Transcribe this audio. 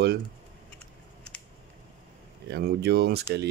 Yang ujung sekali.